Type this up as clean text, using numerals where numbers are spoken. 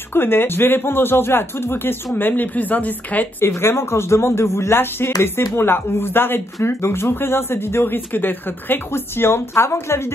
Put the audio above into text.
Tu connais. Je vais répondre aujourd'hui à toutes vos questions, même les plus indiscrètes. Et vraiment, quand je demande de vous lâcher, mais c'est bon là, on vous arrête plus. Donc je vous préviens, cette vidéo risque d'être très croustillante. Avant que la vidéo